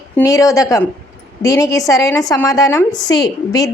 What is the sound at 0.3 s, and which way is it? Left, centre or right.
Speech, centre.